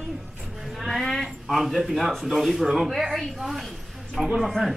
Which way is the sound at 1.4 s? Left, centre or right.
Centre.